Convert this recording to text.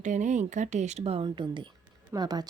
ఇంకా టేస్ట్ బాగుంటుంది. మా పచ్చ.